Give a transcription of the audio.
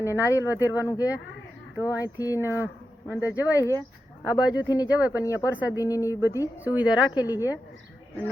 અને નારિયેલ વધેરવાનું છે. તો અહીંથી અંદર જવાય છે, આ બાજુથી નહીં જવાય, પણ અહીંયા પ્રસાદીની બધી સુવિધા રાખેલી છે. અને